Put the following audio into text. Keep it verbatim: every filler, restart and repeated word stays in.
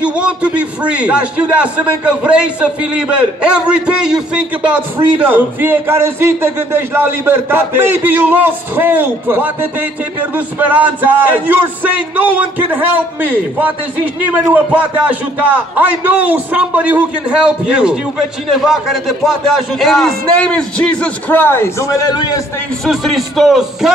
You want to be free. Dar știu de asemenea că vrei să fii liber. Every day you think about freedom. În fiecare zi te gândești la libertate. But maybe you lost hope. Poate te, ți-ai pierdut speranța. And you're saying, no one can help me. Poate zici, nimeni nu mă poate ajuta. I know somebody who can help you. Eu știu pe cineva care te poate ajuta. And his name is Jesus Christ. Numele lui este Iisus Hristos.